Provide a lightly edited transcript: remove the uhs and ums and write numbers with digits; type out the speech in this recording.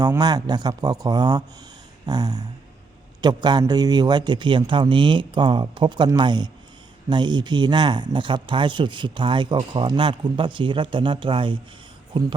น้องมากนะครับ ก็ขอ จบการรีวิวไว้แต่เพียงเท่านี้ก็พบกันใหม่ ใน EP หน้านะครับ ท้ายสุดสุดท้ายก็ขออำนาจคุณพระศรีรัตนตรัย คุณ